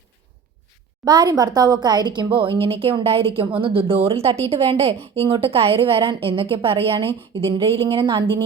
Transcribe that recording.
ഭാര്യയും ഭർത്താവൊക്കെ ആയിരിക്കുമ്പോൾ ഇങ്ങനെയൊക്കെ ഉണ്ടായിരിക്കും, ഒന്ന് ഡോറിൽ തട്ടിയിട്ട് വേണ്ടേ ഇങ്ങോട്ട് കയറി വരാൻ എന്നൊക്കെ പറയാണ്. ഇതിന്റെ ഇടയിൽ ഇങ്ങനെ നന്ദിനി.